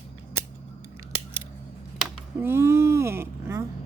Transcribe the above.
นี่เนาะ